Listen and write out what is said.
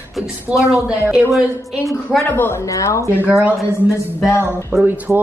We explored all day. It was incredible. And now your girl is Miss Belle. What are we talking?